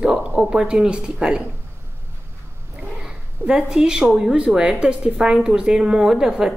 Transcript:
Opportunistically. The tissues were testifying to their mode of